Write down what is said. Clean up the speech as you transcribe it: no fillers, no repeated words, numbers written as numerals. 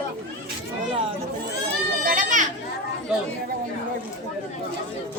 ದೊಡಮ್ಮ.